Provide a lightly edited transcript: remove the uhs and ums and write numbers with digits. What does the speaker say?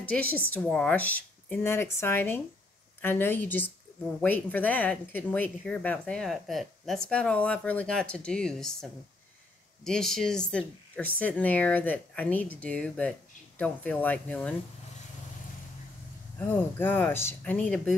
Dishes to wash. Isn't that exciting? I know you just were waiting for that and couldn't wait to hear about that, but that's about all I've really got to do is some dishes that are sitting there that I need to do but don't feel like doing. Oh gosh, I need a